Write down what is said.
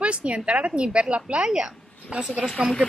Puedes ni entrar ni ver la playa. Nosotros como que